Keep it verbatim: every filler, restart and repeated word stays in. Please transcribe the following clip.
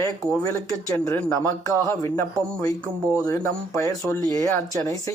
கோவிலுக்கு சென்று நமக்காக விண்ணப்பம் வைக்கும்போது நம் பெயர் சொல்லியே அர்ச்சனை.